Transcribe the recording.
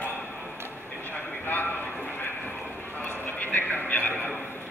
Che ci ha guidato nel progetto, la nostra vita è cambiata.